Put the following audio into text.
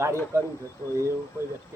કાર્ય કર્યું છે, તો એવું કોઈ વ્યક્તિ.